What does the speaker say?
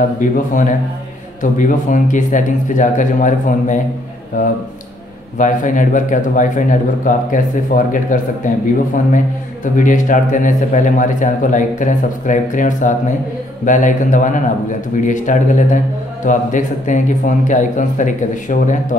Vivo phone है तो Vivo phone की सेटिंग्स पे जाकर जो हमारे फ़ोन में वाईफाई नेटवर्क है तो वाईफाई नेटवर्क को आप कैसे फॉरगेट कर सकते हैं वीवो फ़ोन में। तो वीडियो स्टार्ट करने से पहले हमारे चैनल को लाइक करें, सब्सक्राइब करें और साथ में बेल आइकन दबाना ना भूलें। तो वीडियो स्टार्ट कर लेते हैं। तो आप देख सकते हैं कि फ़ोन के आइकन्स तरीके से शो हो रहे हैं। तो।